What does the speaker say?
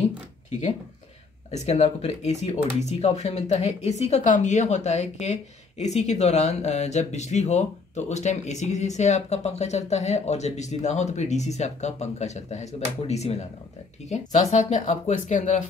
ठीक है। इसके अंदर आपको फिर एसी और डीसी का ऑप्शन मिलता है। एसी का काम ये होता है कि एसी के दौरान जब बिजली हो तो उस टाइम एसी से आपका पंखा चलता है और जब बिजली ना हो तो फिर डीसी से आपका पंखा चलता है। इसको आपको डीसी में लाना होता है, ठीक है। साथ साथ में आपको इसके अंदर।